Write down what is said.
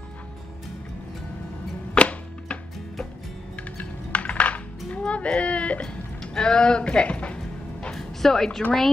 Love it. Okay. So I drained.